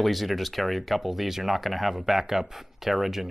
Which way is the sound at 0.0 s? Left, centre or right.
Centre.